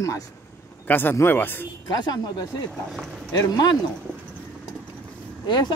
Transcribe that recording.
Más. Casas nuevas. Casas nuevecitas. Hermano, esa.